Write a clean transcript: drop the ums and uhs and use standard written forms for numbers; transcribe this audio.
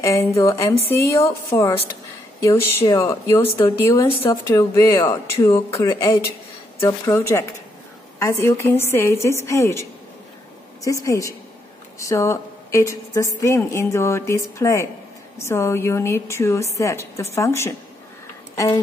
And the MCU first, you shall use the Dewen software to create the project. As you can see, this page, so it's the same in the display. So you need to set the function. And